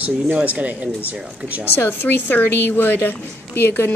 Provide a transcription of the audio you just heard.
So you know it's going to end in 0. Good job. So 330 would be a good